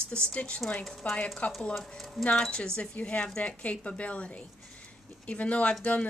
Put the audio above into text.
The stitch length by a couple of notches if you have that capability. Even though I've done